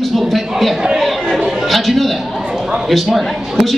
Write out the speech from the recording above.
Yeah. How'd you know that? You're smart. What's your